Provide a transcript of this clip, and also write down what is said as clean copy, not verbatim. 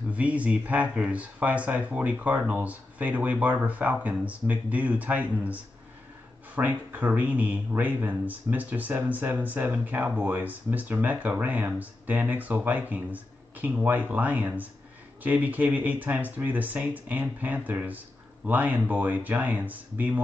VZ Packers, Phi 40 Cardinals, Fadeaway Barber Falcons, McDo Titans, Frank Carini Ravens, Mr. 777 Cowboys, Mr. Mecca Rams, Dan Ixel Vikings, King White Lions, JBKB 8x3 the Saints and Panthers, Lion Boy Giants, B.